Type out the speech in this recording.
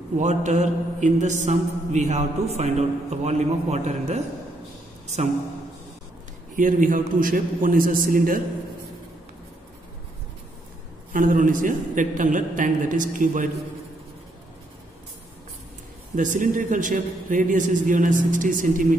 Water in the sump, we have to find out the volume of water in the sump. Here we have two shapes. One is a cylinder, another one is a rectangular tank, that is cuboid. The cylindrical shape radius is given as 60 cm.